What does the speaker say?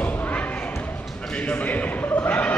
Okay, never mind.